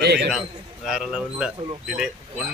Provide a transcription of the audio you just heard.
வேற லெவல்ல டிலே.